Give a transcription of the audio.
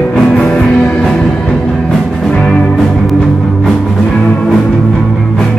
(no speech)